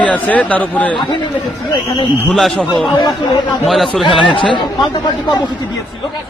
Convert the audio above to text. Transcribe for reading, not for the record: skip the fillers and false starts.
আছে, তার উপরে ধুলা সহ ময়লা ছুড়ে ফেলা হচ্ছে। পাল্টাপাল্টি কর্মসূচি দিয়েছিল।